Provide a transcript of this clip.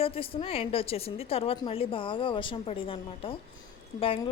తీస్తున్నా ఎండ వచ్చేసింది. తర్వాత మళ్ళీ బాగా వర్షం పడింది అనమాట. బెంగళూరు.